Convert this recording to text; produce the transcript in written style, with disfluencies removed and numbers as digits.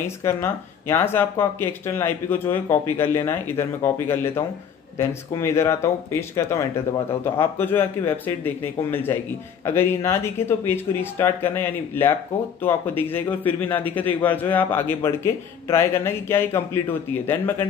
करना, यहाँ से आपको आपकी एक्सटर्नल आईपी को जो है कॉपी कर लेना है। इधर मैं कॉपी कर लेता हूँ, then इसको मैं इधर आता हूँ, पेस्ट करता हूँ, एंटर दबाता हूँ, तो आपको जो है आपकी वेबसाइट देखने को मिल जाएगी। अगर ये ना दिखे तो पेज को रीस्टार्ट करना, यानी लैब को, तो आपको दिख जाएगी। और फिर भी ना दिखे तो एक बार जो है आप आगे बढ़ के ट्राई करना कि क्या ये कंप्लीट होती है। Then मैं।